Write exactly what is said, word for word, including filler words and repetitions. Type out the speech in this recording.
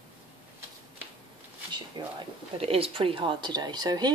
You should be alright, but it is pretty hard today. So here.